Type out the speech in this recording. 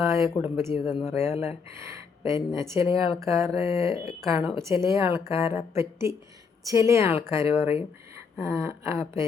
കുടുംബജീവിതം എന്ന് പറയാം അല്ലേ. പിന്നെ ചില ആൾക്കാരെ കാണും, ചില ആൾക്കാരെ പറ്റി ചില ആൾക്കാർ പറയും.